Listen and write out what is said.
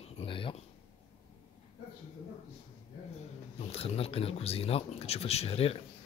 هنايا. Donc دخلنا لقينا الكوزينة كتشوف الشارع.